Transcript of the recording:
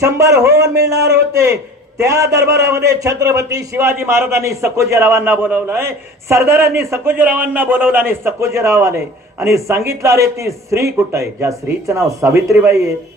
100 होऊन मिळणार होते. त्या दरबारामध्ये छत्रपती शिवाजी महाराजांनी सखोजीरावांना बोलवलंय, सरदारांनी सखोजीरावांना बोलवलं आणि सखोजीराव आले आणि सांगितलं, अरे ती स्त्री कुठं आहे? ज्या स्त्रीचं नाव सावित्रीबाई आहे.